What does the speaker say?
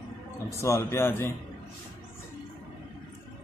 अब सवाल पे आ जाएं।